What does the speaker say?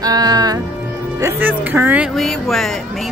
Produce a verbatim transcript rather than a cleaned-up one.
Uh, this is currently what Main